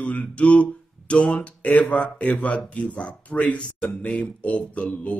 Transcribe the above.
Will do. Don't ever, ever give up. Praise the name of the Lord.